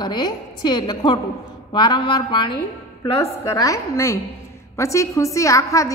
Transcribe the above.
કરે છે, એટલે ખોટું. વારંવાર પાણી ફ્લશ કરાય નહીં. પછી ખુશી આખા